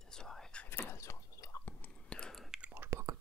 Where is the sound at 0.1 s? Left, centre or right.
Centre.